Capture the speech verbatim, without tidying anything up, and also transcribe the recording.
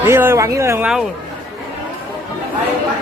นี่เลยวางนี่เลยของเรา